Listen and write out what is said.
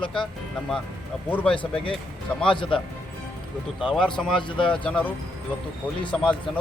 ಮೂಲಕ ನಮ್ಮ ಪೂರ್ವಭಾವಿ ಸಭೆಗೆ ಸಮಾಜದ ಇವತ್ತು ತಳವಾರ ಸಮಾಜದ ಜನರು, ಇವತ್ತು ಕೋಲಿ ಸಮಾಜದ ಜನರು.